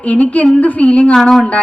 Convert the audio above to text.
എനിക്ക് എന്ത് ഫീലിംഗ് ആണോ ഉണ്ടായത്.